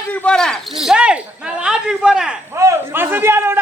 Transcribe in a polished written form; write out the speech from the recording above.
லாட்ஜுக்கு போறேன். டேய், நான் லாட்ஜுக்கு போறேன். வசதியான.